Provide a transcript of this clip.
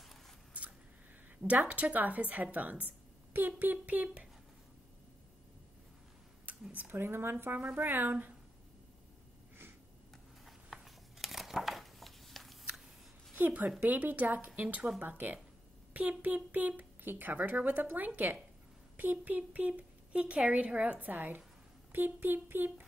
Duck took off his headphones. Peep, peep, peep. He's putting them on Farmer Brown. He put Baby Duck into a bucket. Peep, peep, peep. He covered her with a blanket. Peep, peep, peep. He carried her outside. Peep, peep, peep.